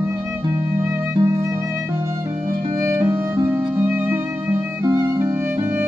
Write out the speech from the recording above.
(no speech)